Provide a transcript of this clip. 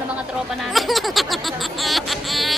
Mga tropa namin.